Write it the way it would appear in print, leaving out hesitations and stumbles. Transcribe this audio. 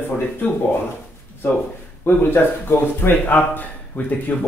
For the 2 ball. So we will just go straight up with the cue ball.